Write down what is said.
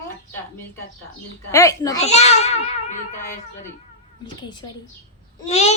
అక్క, మిల్క్ అక్క, మిల్కా. ఏయ్, నొక్క. మిల్కాయేశ్వరి. మిల్కేశ్వరి.